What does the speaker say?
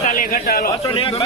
201.